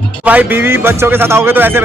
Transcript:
भाई बीवी बच्चों के साथ आओगे तो ऐसे।